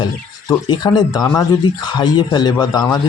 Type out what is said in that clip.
তো এখানে দানা যদি খাইয়ে ফেলে বা দানা যদি।